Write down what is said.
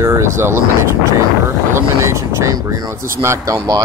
There is Elimination Chamber. Elimination Chamber, you know, it's a SmackDown Live.